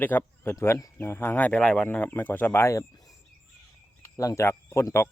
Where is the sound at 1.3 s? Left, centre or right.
Left.